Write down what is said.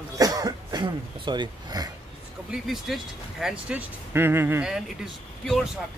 Sorry. It's completely stitched, hand stitched, and it is pure satin.